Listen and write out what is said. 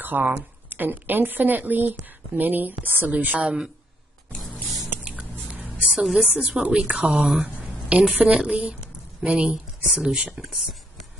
Call an infinitely many solution. So this is what we call infinitely many solutions.